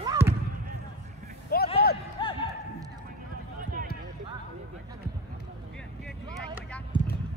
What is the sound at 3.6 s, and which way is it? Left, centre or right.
Basketball bounce, right.